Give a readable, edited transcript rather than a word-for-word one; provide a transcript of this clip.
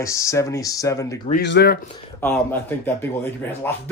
77 degrees there. I think that big old incubator has a lot to do.